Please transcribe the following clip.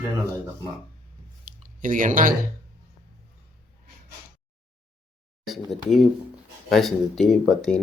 நல்லா இருக்குதுப்பா. இதுக்கு என்ன? இந்த டிவி பார்த்தீங்கன்னா.